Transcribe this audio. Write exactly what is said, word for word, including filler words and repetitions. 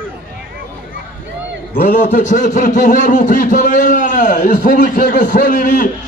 Gledate četvrtu borbu, pitala jedan iz publike gospodini.